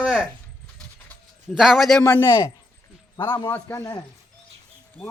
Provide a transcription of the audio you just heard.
હવે જવા દે મને મારા મોસ કને.